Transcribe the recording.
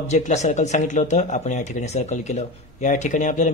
ऑब्जेक्टला सर्कल सांगितलं होतं, आपण या ठिकाणी सर्कल केलं. या ठिकाणी आपल्याला.